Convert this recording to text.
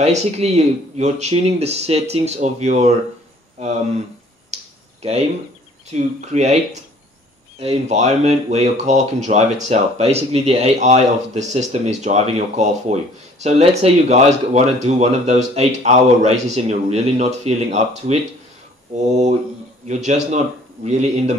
Basically, you're tuning the settings of your game to create an environment where your car can drive itself. Basically, the AI of the system is driving your car for you. So let's say you guys want to do one of those 8-hour races and you're really not feeling up to it, or you're just not really in the